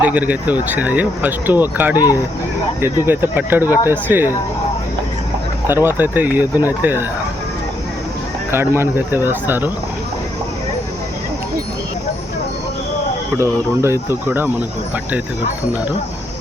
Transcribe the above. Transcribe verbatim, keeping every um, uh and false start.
దగ్గరికి అయితే వచ్చినాయి. ఫస్ట్ ఒక కాడి ఎద్దుకైతే పట్టడు కట్టేసి తర్వాత అయితే ఈ ఎద్దునైతే కాడిమానికి అయితే వేస్తారు. ఇప్పుడు రెండో ఎద్దు కూడా మనకు పట్టు అయితే కడుతున్నారు.